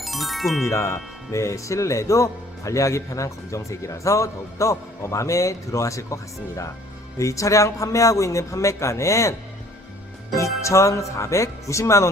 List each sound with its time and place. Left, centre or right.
0.0 s music: centre
0.6 s speech: left
7.2 s speech: left
10.3 s speech: left